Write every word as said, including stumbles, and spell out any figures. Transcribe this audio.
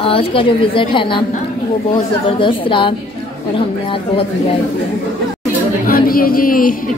आज का जो विज़िट है ना, वो बहुत ज़बरदस्त रहा और हमने आज बहुत इंजॉय किया। अब ये जी।